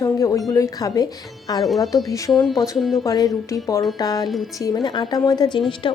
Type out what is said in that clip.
সঙ্গে ওইগুলোই খাবে। আর ওরা তো ভীষণ পছন্দ করে রুটি, পরোটা, লুচি, মানে আটা ময়দা জিনিসটা।